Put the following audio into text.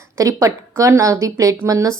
तरी पटकन अगदी प्लेटमधनं.